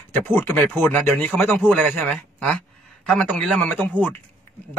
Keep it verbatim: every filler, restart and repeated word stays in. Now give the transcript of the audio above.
จะพูดก็ไม่พูดนะเดี๋ยวนี้เขาไม่ต้องพูดอะไรกันใช่ไหมนะถ้ามันตรงนี้แล้วมันไม่ต้องพูด